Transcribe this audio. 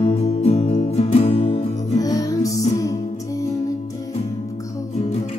Well, I'm steeped in a damp, cold.